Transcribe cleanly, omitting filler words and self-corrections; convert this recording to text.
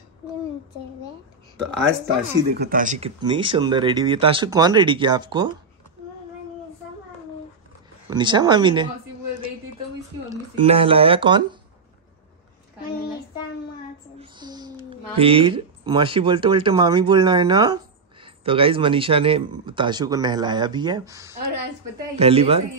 तो आज ताशी देखो, ताशी कितनी सुंदर रेडी हुई है। ताशु कौन रेडी किया आपको? मनीषा मामी ने। बोल रही थी तो इसकी मम्मी। नहलाया कौन? फिर मौसी बोलते बोलते मामी बोलना है ना। तो गाइज मनीषा ने ताशु को नहलाया भी है। और आज पता है पहली बार।